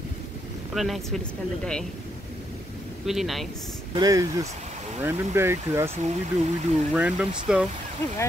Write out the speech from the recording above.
What a nice way to spend the day. Really nice. Today is just a random day because that's what we do. We do random stuff.